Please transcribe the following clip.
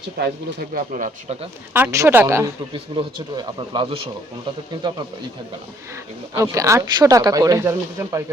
প্রাইসগুলো থাকবে আপনার 800 টাকা। 800 টাকা। টু পিসগুলো হচ্ছে আপনার প্লাজো সহ, কোনোটাতে কিন্তু আপনার ই থাকবে না। এগুলো ওকে, 800 টাকা করে। যারা নিতে চান পাইকারি।